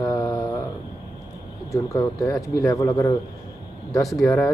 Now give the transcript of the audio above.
जो उनका होता है HB level अगर 10-11 है।